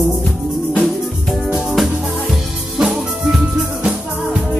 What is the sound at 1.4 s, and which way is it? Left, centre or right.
Music, centre.